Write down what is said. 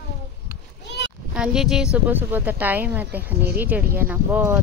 ہاں جی جی، صبح صبح the time ہے تے ہنیری جیہڑی ہے نا بہت۔